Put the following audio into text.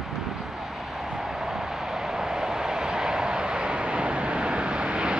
(no speech)